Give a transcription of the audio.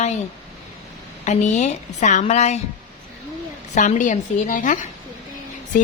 อันนี้สามอะไร สามเหลี่ยมสีอะไรคะ สี